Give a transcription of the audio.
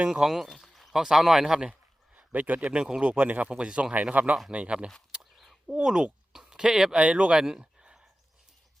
หนึ่งของสาวน้อยนะครับนี่ ใบจด F1 ของลูกเพื่อนนี่ครับผมก็สิส่งให้นะครับเนาะนี่ครับเนี่ย อู้ลูก KF ไอ้ลูกอัน